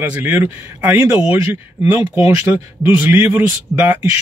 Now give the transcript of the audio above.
Brasileiro ainda hoje não consta dos livros da